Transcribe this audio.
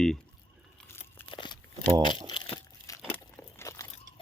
ก็